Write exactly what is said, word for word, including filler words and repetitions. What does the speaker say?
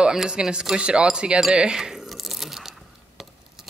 I'm just gonna squish it all together.